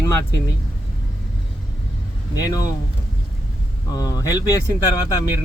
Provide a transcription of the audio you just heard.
Cinema వచ్చింది. నేను help చేసిన తర్వాత మీరు.